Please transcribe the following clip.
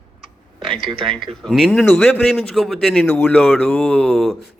Thank you, thank you. నిన్ను నువ్వే ప్రేమించుకోకపోతే నిన్ను ఊళ్ళోడు.